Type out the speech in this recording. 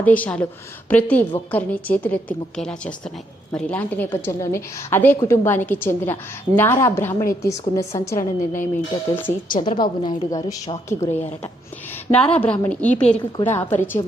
ఆదేశాలు ప్రతి ఒక్కరిని చేతులెత్తి మొక్కేలా చేస్తున్నాయి. మరి ఇలాంటి నేపథ్యంలోనే అదే కుటుంబానికి చెందిన నారా బ్రాహ్మణి తీసుకున్న సంచలన నిర్ణయం ఏంటో తెలిసి చంద్రబాబు నాయుడు గారు షాక్కి గురయ్యారట. నారా బ్రాహ్మణి ఈ పేరుకి కూడా పరిచయం.